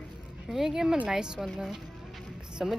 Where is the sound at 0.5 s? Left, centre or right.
Centre.